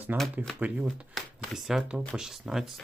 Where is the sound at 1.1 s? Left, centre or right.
Centre.